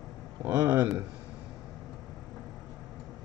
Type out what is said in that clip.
One.